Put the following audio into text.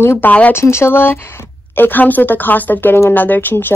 When you buy a chinchilla, it comes with the cost of getting another chinchilla.